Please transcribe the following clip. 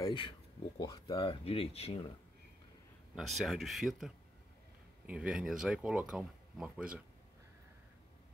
Vou cortar direitinho na serra de fita, envernizar e colocar uma coisa.